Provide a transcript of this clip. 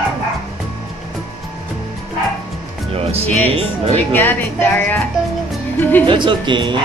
You see? Very Yes, you got it, Dara. That's okay.